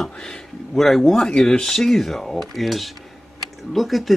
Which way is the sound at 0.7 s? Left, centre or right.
Centre.